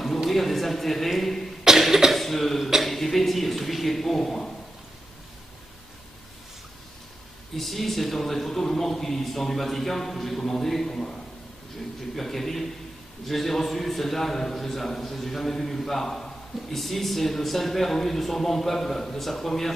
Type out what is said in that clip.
Nourrir des altérés et vêtir celui qui est pauvre. Ici, c'est dans des photos que je vous montre qui sont du Vatican, que j'ai commandées, que j'ai pu acquérir. Je les ai reçues, celles-là, je ne les ai jamais vues nulle part. Ici, c'est le Saint-Père au milieu de son bon peuple, de sa première